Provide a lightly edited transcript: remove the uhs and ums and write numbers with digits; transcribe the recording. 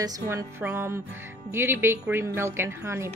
This one from Beauty Bakerie Milk and Honey.